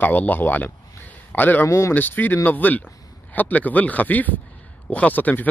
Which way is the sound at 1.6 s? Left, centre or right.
Left.